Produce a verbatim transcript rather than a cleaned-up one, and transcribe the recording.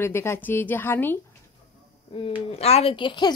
দেখাচ্ছি। এই যে হানি আর।